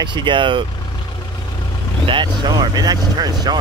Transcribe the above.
Actually go that sharp. It actually turns sharp.